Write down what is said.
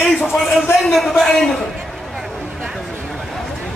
Leven van ellende te beëindigen.